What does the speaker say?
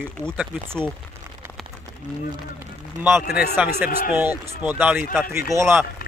U utakmicu. Malte ne, sami sebi smo dali ta tri gola.